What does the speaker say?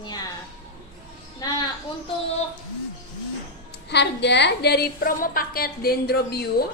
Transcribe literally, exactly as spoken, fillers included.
Nah, untuk harga dari promo paket Dendrobium.